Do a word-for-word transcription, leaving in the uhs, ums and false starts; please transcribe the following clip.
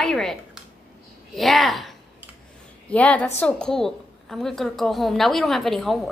Pirate. Yeah. Yeah, that's so cool. I'm gonna go home. Now we don't have any homework.